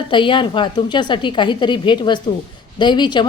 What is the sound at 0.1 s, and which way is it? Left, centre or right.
A woman's voice, centre.